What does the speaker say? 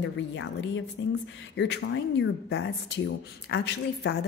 The reality of things. You're trying your best to actually fathom.